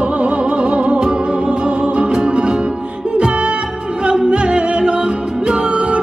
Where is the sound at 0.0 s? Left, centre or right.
Right.